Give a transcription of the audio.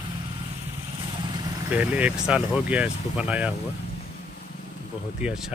पहले एक साल हो गया इसको बनाया हुआ, बहुत ही अच्छा।